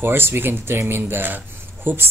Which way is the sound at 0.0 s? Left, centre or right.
Right.